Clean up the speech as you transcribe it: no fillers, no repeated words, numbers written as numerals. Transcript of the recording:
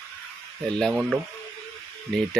എല്ലാം കൊണ്ടും നീറ്റ്.